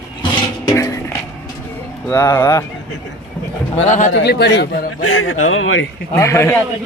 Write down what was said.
વાહ વાહ. હવે હાથુકલી પડી. હવે પડી. હવે પડી.